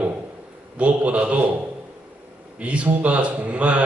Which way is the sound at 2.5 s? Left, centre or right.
Right.